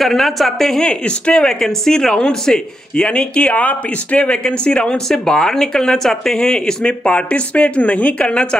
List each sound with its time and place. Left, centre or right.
0.0 s a woman's voice: centre
0.8 s speech: left
3.1 s speech: left
3.5 s speech: left
4.2 s speech: left
5.0 s speech: centre
7.1 s speech: left